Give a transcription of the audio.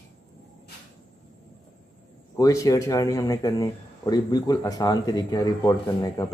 कोई छेड़छाड़ नहीं हमने करनी और ये बिल्कुल आसान तरीका है रिपोर्ट करने का।